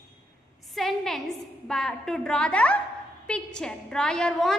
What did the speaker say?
sentence to draw the picture. Draw your own.